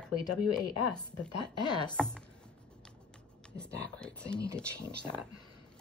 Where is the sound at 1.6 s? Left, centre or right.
Centre.